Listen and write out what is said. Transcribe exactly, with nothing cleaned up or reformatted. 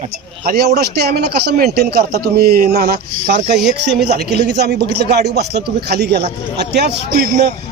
आणि एवढा स्टॅमिना कसं मेंटेन करता तुम्ही नाना? कारण का एक सेमी झाली की लगेच आम्ही बघितलं गाडी बसला तुम्ही खाली गेला आणि त्याच स्पीडनं.